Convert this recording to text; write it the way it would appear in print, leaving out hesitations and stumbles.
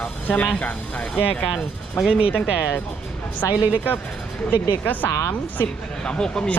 ใช่ไหม แยกกันใช่ครับ แยกกัน มันก็จะมีตั้งแต่ไซส์เล็กๆก็เด็กๆก็ 30 36ก็มี